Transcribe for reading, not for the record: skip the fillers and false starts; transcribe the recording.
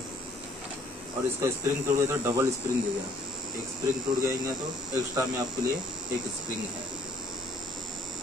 और इसका स्प्रिंग टूट गया तो डबल स्प्रिंग दे दिया, एक स्प्रिंग टूट गया तो एक्स्ट्रा में आपके लिए एक स्प्रिंग है।